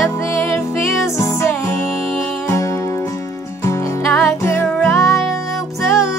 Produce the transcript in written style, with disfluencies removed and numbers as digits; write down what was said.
Nothing feels the same. And I could ride a loop the